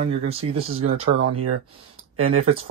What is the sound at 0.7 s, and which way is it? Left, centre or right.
Speech, right.